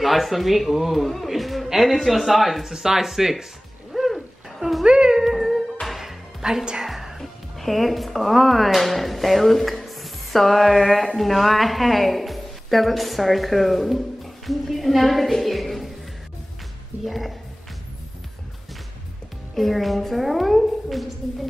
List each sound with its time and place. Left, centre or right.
0.0 s a man's voice: centre
2.7 s speech: centre
3.9 s a sound: centre
4.8 s music: right
5.1 s music: centre
6.4 s a woman's voice: centre
6.8 s music: centre
7.2 s a woman's voice: centre
17.0 s a woman's voice: centre
19.5 s a woman's voice: centre